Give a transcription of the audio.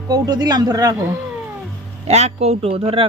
কৌটো দিলাম, ধরে রাখো, এক কৌটো ধরে রাখো।